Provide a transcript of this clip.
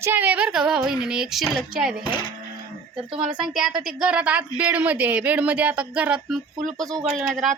चावी आहे बरं का भाऊ बहिणीने, एक शिल्लक चावी आहे. तर तुम्हाला सांगते, आता ते घरात आत बेडमध्ये आहे. बेडमध्ये आता घरात कुलूपच उघडलं नाही तर आत.